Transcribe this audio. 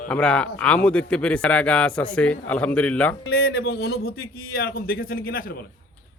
আমরা আমও দেখতে পেরেছি, চারা গাছ আছে আলহামদুলিল্লাহ। দেখলেন এবং অনুভূতি কি এরকম দেখেছেন কিনা সেটা বলেন।